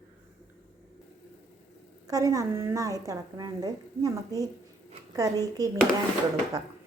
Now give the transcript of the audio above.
കറി നന്നായി തിളക്കണുണ്ട്. ഇനി നമുക്ക് ഈ കറിക്ക് മീനാണ് ഇട്ട് കൊടുക്കാം.